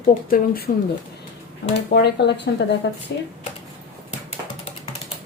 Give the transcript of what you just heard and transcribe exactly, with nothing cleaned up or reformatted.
পোক্ত এবং সুন্দর। আমি পরের কালেকশনটা দেখাচ্ছি।